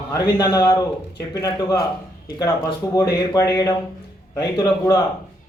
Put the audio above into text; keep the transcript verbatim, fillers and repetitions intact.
అరవింద్ అన్న గారు చెప్పినట్టుగా ఇక్కడ పసుపు బోర్డు ఏర్పాటు చేయడం, రైతులకు కూడా.